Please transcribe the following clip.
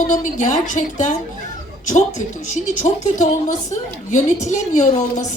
Ekonomi gerçekten çok kötü. Şimdi çok kötü olması, yönetilemiyor olması.